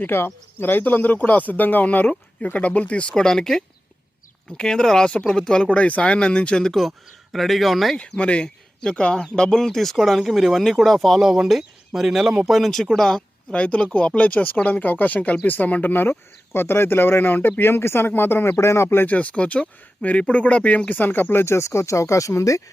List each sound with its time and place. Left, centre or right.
0.0 s speech: left; by 7.9 s centre
7.9 s speech: centre
13.5 s speech: centre; by 19.0 s left
19.0 s speech: left